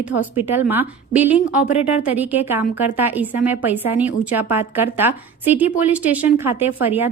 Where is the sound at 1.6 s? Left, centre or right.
Left.